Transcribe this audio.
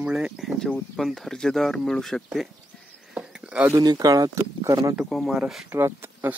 ह्यांचे उत्पन्न दर्जेदार मिळू शकते. आधुनिक काळात कर्नाटक व महाराष्ट्रात.